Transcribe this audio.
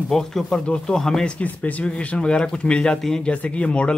Box के ऊपर दोस्तों हमें इसकी स्पेसिफिकेशन वगैरह कुछ मिल जाती है, जैसे कि ये मॉडल।